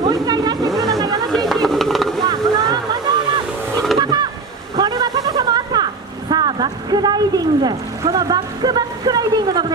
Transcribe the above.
もう一回出してくるのが矢野修一。さあこのまたいったか、これは高さもあった。さあバックライディング、このバックバックライディングの。